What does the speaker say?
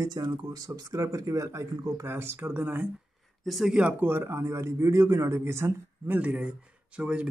Channel को subscribe करके bell icon को प्रेस कर देना है, जिससे कि आपको हर आने वाली वीडियो की नोटिफिकेशन मिलती रहे। So guys.